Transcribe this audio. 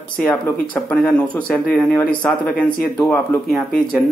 से आप लोग की 56,900 सैलरी रहने वाली। 7 वैकेंसी है, 2 आप लोग की यहाँ पे जनरल।